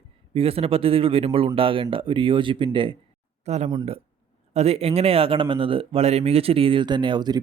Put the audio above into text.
വികസന പദ്ധതികൾ വരുമ്പോൾ ഉണ്ടാകേണ്ട ഒരു യോജിപ്പിന്റെ തലമുണ്ട്. അത് എങ്ങനെയാകണമെന്നത് വളരെ മികച്ച രീതിയിൽ തന്നെ.